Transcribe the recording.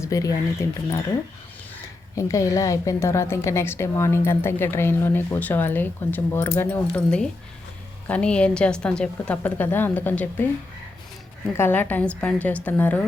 బిర్యానీ తింటున్నారు. ఇంకా ఇలా అయిపోయిన తర్వాత ఇంకా next day morning అంతా ఇంకా ట్రైన్లోనే కూర్చోవాలి. కొంచెం బోర్గానే ఉంటుంది, కానీ ఏం చేస్తాం చెప్పు, తప్పదు కదా. అందుకని చెప్పి ఇంకా అలా టైం స్పెండ్ చేస్తున్నారు.